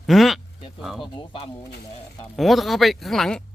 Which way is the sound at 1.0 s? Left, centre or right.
Left.